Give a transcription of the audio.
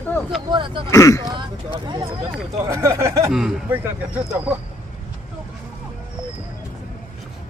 Umm.